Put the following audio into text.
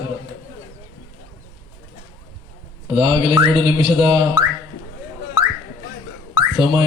ಅದಾಗಲೇ 2 ನಿಮಿಷದ ಸಮಯ.